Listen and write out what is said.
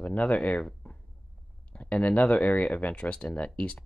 Another area of interest in the East.